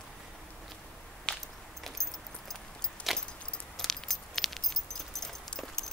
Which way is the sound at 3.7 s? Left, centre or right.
Centre.